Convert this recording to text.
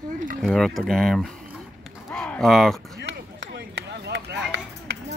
Here at the game. Beautiful swing, dude. I love that.